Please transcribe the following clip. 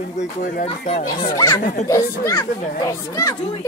कोई कोई लड़ता है।